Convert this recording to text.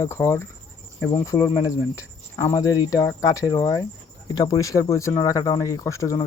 ঘর এবং floor management. আমাদের এটা কাঠের হয়, এটা পরিষ্কার পরিচ্ছন্ন রাখাটা অনেকই কষ্টজনক।